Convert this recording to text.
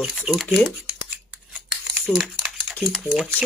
Okay, so keep watching.